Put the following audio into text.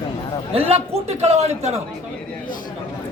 எல்லாம் கூட்டு களவாணித்தனம்.